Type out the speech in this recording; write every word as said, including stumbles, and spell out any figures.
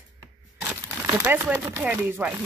The best way to prepare these right here.